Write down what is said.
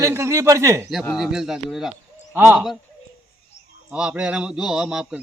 કરવી પડશે. લે ફૂલજી, મેલ તાર જોડે રાખ. હા. બરાબર? હવે આપણે એના જો હવે માફ કરી.